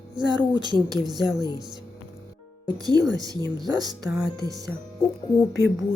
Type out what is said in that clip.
За рученьки взялись. Хотілось їм зостатися, укупі бути.